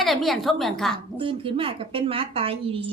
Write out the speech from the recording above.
ได้เมี้ยนศพเมี้ยนข้าง ตื่นขึ้นมาก็เป็นหมาตายอีหลี